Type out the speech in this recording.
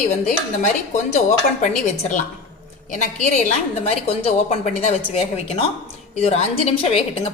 வந்து இந்த மாதிரி கொஞ்சம் ஓப்பன் பண்ணி வச்சிடலாம். ஏன்னா கீரையெல்லாம் இந்த மாதிரி கொஞ்சம் ஓப்பன் பண்ணி தான் வச்சு வேக வைக்கணும். இது ஒரு 5 நிமிஷம் வேகட்டுங்க.